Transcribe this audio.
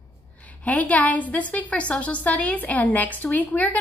Hey guys, this week for social studies and next week we're going